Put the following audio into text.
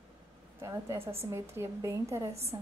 Então, ela tem essa simetria bem interessante.